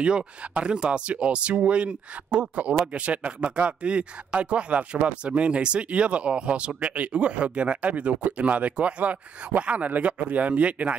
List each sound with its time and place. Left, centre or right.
0.0 s speech: right